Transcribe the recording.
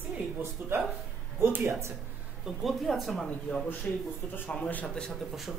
এই বস্তুটার গতি আছে। তো গতি আছে মানে কি? অবশ্যই এই বস্তুটা সময়ের সাথে সাথে প্রসরণ।